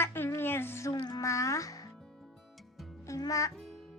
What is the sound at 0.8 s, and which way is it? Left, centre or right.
Music, left.